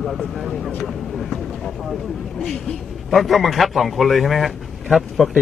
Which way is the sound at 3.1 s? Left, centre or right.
Centre.